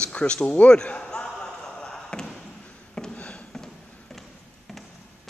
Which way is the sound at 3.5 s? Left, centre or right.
Centre.